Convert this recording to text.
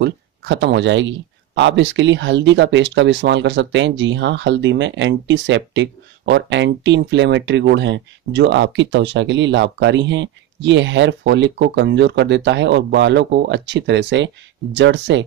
ख़त्म हो जाएगी। आप इसके लिए हल्दी का पेस्ट का भी इस्तेमाल कर सकते हैं। जी हाँ, हल्दी में एंटीसेप्टिक और एंटी इन्फ्लेमेटरी गुण हैं जो आपकी त्वचा के लिए लाभकारी हैं। ये हेयर फॉलिक को कमज़ोर कर देता है और बालों को अच्छी तरह से जड़ से